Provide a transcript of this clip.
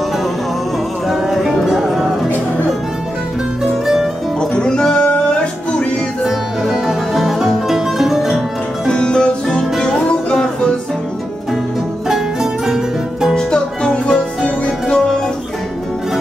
Procuro na escuridão, mas o teu lugar vazio está tão vazio e tão frio.